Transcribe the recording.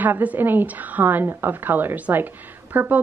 I have this in a ton of colors, like purple,